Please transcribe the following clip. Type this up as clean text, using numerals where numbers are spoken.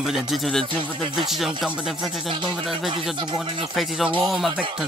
Faces of all my victims.